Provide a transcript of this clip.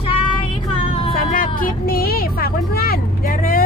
ใช่ค่ะ สำหรับคลิปนี้ฝากเพื่อนๆอย่าลื